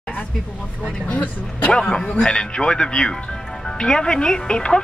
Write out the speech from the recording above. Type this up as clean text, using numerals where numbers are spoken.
Ask people what floor they go to. Welcome and enjoy the views. Bienvenue et.